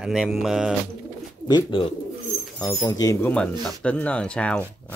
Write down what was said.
Anh em biết được con chim của mình tập tính nó làm sao.